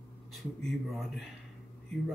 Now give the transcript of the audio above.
To Erod.